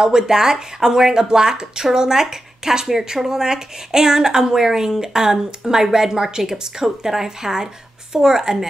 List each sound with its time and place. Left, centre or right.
0.0 s speech: centre